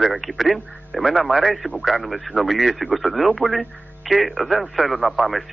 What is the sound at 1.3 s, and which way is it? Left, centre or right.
Speech, centre.